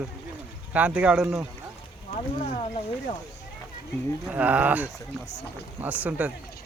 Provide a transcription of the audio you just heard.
క్రాంతిగాడును. మస్తు ఉంటుంది.